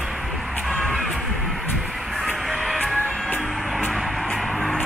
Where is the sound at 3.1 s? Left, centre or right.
Left.